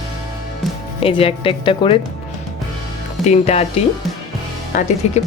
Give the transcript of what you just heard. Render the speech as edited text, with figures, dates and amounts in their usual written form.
এই যে একটা একটা করে তিনটা আটি, আটি থেকে।